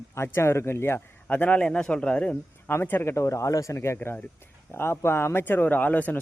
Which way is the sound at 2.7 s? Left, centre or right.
Left.